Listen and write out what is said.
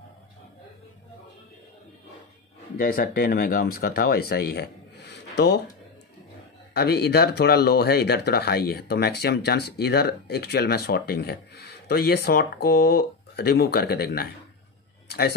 जैसा 10 mega ohms का था वैसा ही है। तो अभी इधर थोड़ा लो है, इधर थोड़ा हाई है, तो मैक्सिमम चांस इधर एक्चुअल में शॉर्टिंग है। तो ये शॉर्ट को रिमूव करके देखना है। ऐसा।